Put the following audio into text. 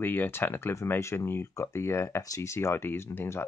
The technical information, you've got the FCC IDs and things like